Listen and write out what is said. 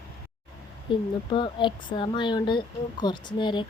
ഇന്നിപ്പോൾ എക്സാം ആയതുകൊണ്ട് കുറച്ച് നേരമേ.